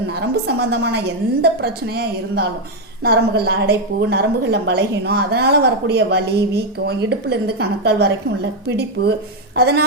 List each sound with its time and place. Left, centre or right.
0.1 s a woman's voice: right